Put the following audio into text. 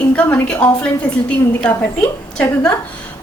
ఇంకా మనకి offline facility ఉంది కాబట్టి చక్కగా.